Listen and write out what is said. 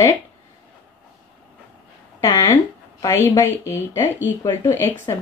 Tan pi by 8 equal to x.